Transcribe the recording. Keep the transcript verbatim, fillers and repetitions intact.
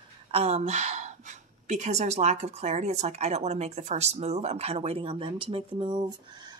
Um, because there's lack of clarity, it's like I don't wanna make the first move. I'm kinda waiting on them to make the move.